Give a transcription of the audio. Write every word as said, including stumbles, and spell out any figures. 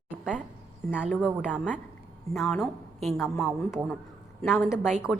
இப்போ நழுவ விடாமல் நானும் எங்கள் அம்மாவும் போனோம். நான் வந்து பைக் ஓட்டி.